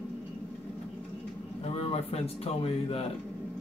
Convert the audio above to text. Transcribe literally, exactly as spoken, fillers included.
I remember my friends told me that.